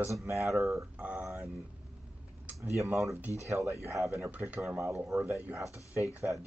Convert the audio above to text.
Doesn't matter on the amount of detail that you have in a particular model or that you have to fake that